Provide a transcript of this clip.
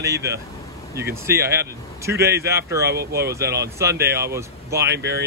You can see I had it 2 days after, what was that, on Sunday, I was buying bearing.